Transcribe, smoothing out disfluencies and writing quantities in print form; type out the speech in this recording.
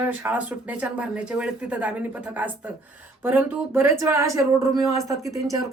शाळा सुटण्याच्या आणि भरण्याच्या वेळेत तिथं दामिनी पथक असतं, परंतु बरेच वेळा असे रोड रोमिओ असतात की त्यांच्यावर.